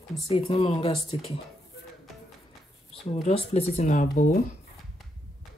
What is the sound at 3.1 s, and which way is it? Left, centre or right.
Speech, left.